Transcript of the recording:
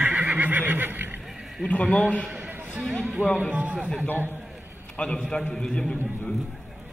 Outre-Manche, 6 victoires de 6 à 7 ans, un obstacle et deuxième de groupe 2.